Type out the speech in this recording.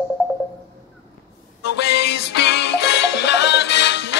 Always be my.